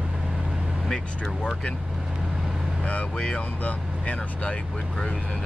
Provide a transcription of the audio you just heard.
Mixture working. We on the interstate, we're cruising.